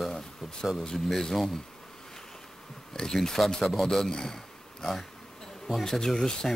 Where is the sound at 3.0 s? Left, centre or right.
Centre.